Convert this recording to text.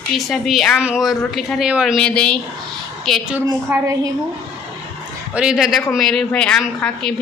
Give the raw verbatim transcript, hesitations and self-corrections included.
सभी आम और रोटी खा रहे हैं और मैं दही के चूरमू खा रही हूँ। और इधर देखो मेरे भाई आम खा के भी।